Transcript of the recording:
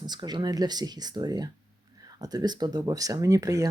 Скажу, не для всіх історія. А тобі сподобався, мені приємно.